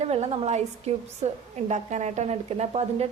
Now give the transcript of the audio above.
വെള്ളം നമ്മൾ ice cubes ഉണ്ടാക്കാനായിട്ടാണ് എടുക്കുന്നത്. അപ്പോൾ അതിന്റെ